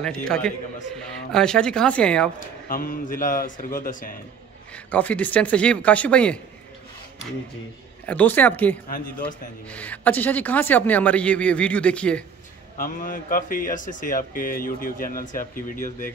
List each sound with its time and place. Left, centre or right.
0.0 s speech: centre
2.4 s speech: left
4.7 s speech: centre
8.1 s speech: centre
12.7 s speech: left